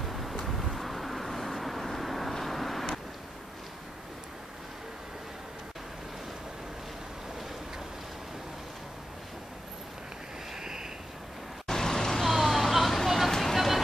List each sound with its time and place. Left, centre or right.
0.0 s vehicle: centre
10.6 s a sound: centre
11.6 s vehicle: centre
12.3 s vehicle: centre